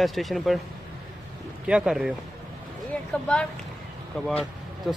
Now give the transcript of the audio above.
Station पर क्या कर रहे हो? ये कबाड़। कबाड़। तो।